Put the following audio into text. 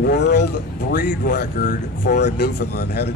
World breed record for a Newfoundland. Had a